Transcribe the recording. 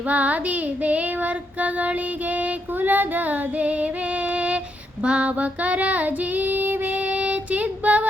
ದೇವಾದಿ ದೇವರ್ಕಗಳಿಗೆ ಕುಲದ ದೇವೇ, ಭಾವಕರ ಜೀವೇ ಚಿದ್ಭವ.